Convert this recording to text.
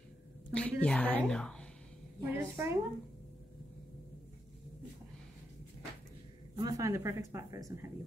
Can we do the spray? Yeah, I know. Can we do the spray one? Okay. I'm gonna find the perfect spot for this and have you.